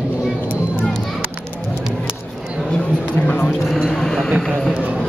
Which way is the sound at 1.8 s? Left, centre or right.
Centre.